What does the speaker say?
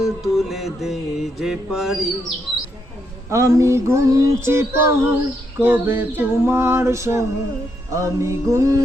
তুলে দে যে পারি। আমি গুনছি পাহাড় কবে তোমার শহর, আমি।